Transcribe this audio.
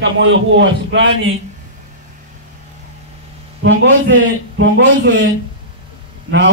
Moyo huo wa shukrani tuongozwe na.